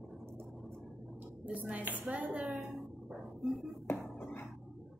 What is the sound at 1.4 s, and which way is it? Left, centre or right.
A woman's voice, right.